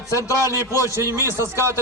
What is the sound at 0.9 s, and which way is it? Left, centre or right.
Speech, right.